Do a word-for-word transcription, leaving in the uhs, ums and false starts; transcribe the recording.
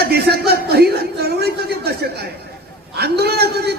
देशातलं पहिलं चळवळीचं जे दशक आहे, आंदोलनाचं जे.